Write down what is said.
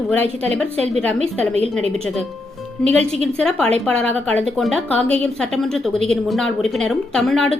ஊராட்சித் தலைவர் செல்வி ரமேஷ் தலைமையில் நடைபெற்றது. நிகழ்ச்சியின் சிறப்பு அழைப்பாளராக கலந்து கொண்ட காங்கேயம் சட்டமன்ற தொகுதியின் முன்னாள் உறுப்பினரும் தமிழ்நாடு